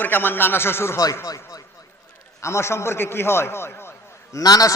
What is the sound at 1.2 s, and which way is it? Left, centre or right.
Speech, left.